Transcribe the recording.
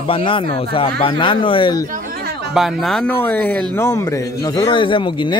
Banano, o sea, banano es el nombre. Nosotros decimos guineo.